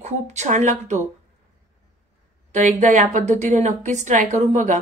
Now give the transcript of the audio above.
खूप छान लागतो. तर एकदा या पद्धतीने नक्कीच ट्राय करून बघा.